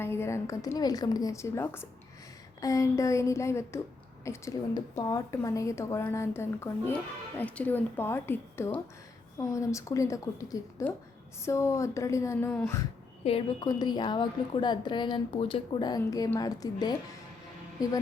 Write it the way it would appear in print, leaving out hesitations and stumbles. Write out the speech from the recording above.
ಚೆನ್ನಾಗಿದ್ದೀರಾ ಅನ್ಕೊತೀನಿ. Welcome to Dhanashree vlogs. And ಏನಿಲ್ಲ, ಇವತ್ತು ಆ್ಯಕ್ಚುಲಿ ಒಂದು ಪಾಟ್ ಮನೆಗೆ ತೊಗೊಳ್ಳೋಣ ಅಂತ ಅಂದ್ಕೊಂಡ್ವಿ. ಆ್ಯಕ್ಚುಲಿ ಒಂದು ಪಾಟ್ ಇತ್ತು, ನಮ್ಮ ಸ್ಕೂಲಿಂದ ಕೊಟ್ಟಿದ್ದಿತ್ತು. ಸೊ ಅದರಲ್ಲಿ ನಾನು ಹೇಳಬೇಕು ಅಂದರೆ ಯಾವಾಗಲೂ ಕೂಡ ಅದರಲ್ಲೇ ನಾನು ಪೂಜೆ ಕೂಡ ಹಂಗೆ ಮಾಡ್ತಿದ್ದೆ. ಇವನ್.